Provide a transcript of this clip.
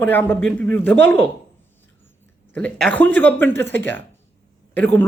আমরা বিএনপির বিরুদ্ধে বলবো? তাহলে এখন যে গভর্নমেন্টে থেকে এরকম।